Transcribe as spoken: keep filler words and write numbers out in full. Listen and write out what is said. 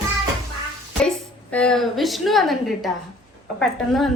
Guys, ഏർ വിഷ്ണു വന്നിട്ടുണ്ട് കേട്ടാ. പെട്ടെന്ന്.